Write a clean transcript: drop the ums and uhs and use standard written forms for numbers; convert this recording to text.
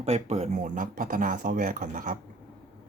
ไปเปิดโหมดนักพัฒนาซอฟต์แวร์ก่อนนะครับ